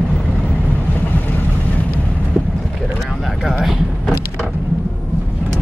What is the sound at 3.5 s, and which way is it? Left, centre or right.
Speech, centre.